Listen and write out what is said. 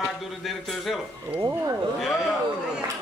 Door de directeur zelf. Oh. Ja.